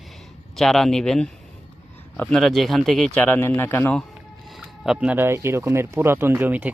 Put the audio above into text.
চারা নেবেন, আপনারা যেখান থেকেই চারা নেন না কেন, আপনারা এরকমের পুরাতন জমি থেকে।